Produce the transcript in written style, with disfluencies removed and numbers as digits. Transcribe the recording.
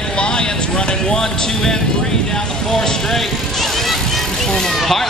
Lions running 1, 2, and 3 down the 4 straight.